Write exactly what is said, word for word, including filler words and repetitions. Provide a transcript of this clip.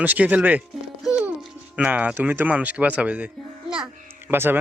মানুষ খেয়ে ফেলবে? না, তুমি তো মানুষকে বাঁচাবে যে। না। বাঁচাবে।